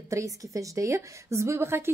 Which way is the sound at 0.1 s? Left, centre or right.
Right.